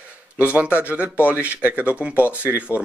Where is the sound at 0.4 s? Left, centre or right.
Right.